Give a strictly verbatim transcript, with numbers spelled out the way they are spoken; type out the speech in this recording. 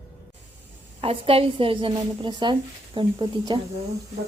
आज काय विसर्जनाला प्रसाद गणपतीच्या?